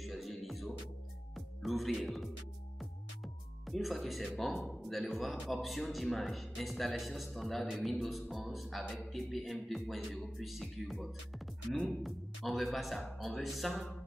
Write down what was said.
Choisir l'ISO, l'ouvrir. Une fois que c'est bon, vous allez voir option d'image, installation standard de Windows 11 avec TPM 2.0 plus Secure Boot. Nous, on veut pas ça, on veut sans.